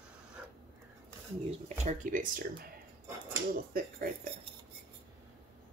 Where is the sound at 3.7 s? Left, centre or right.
Right.